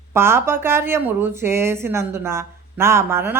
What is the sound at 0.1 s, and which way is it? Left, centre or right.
Speech, centre.